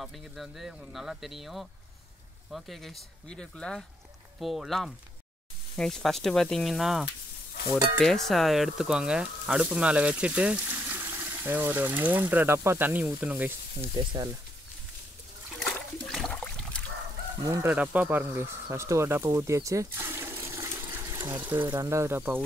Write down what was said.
அப்படிங்கிறது வந்து உங்களுக்கு நல்லா தெரியும். ஓகே கைஸ், வீடியோக்குள்ளே போகலாம். கைஸ், ஃபஸ்ட்டு பார்த்தீங்கன்னா ஒரு தேசா எடுத்துக்கோங்க. அடுப்பு மேலே வச்சுட்டு ஒரு 3.5 டப்பா தண்ணி ஊற்றணும் கைஸ். இந்த தேசாவில் 3.5 டப்பா பாருங்க கைஸ். ஃபஸ்ட்டு ஒரு டப்பா ஊற்றியாச்சு, அடுத்து ரெண்டாவது டப்பா.